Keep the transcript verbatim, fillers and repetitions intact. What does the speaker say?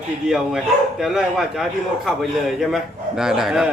ทีเดียวไงแต่แรกว่าจะให้พี่มดเข้าไปเลยใช่ไหม ได้ได้ครับ